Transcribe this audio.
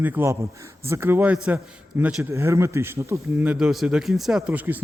Клапан. Закривається, значить, герметично. Тут не досить до кінця, трошки.